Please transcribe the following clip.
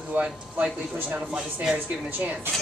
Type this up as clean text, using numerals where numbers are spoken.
who I'd likely push down a flight of stairs given the chance.